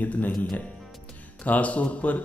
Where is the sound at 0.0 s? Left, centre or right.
Left.